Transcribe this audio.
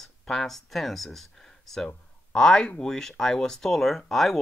Past tenses. So, I wish I was taller. I